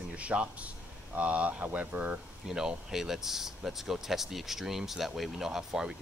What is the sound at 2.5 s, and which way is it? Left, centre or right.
Speech, centre.